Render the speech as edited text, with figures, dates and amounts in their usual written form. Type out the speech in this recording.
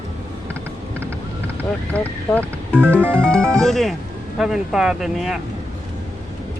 เอ๊ะเอ๊ะเอ๊ะ ดูดิ ถ้าเป็นปลาตัวเนี้ย